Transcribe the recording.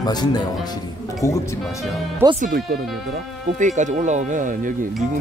맛있네요, 확실히. 고급진 맛이야. 버스도 있거든, 얘들아. 꼭대기까지 올라오면 여기 미군.